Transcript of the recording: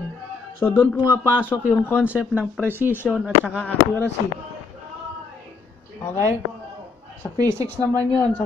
So, doon pumapasok yung concept ng precision at saka accuracy. Okay? Sa physics naman yon. Sa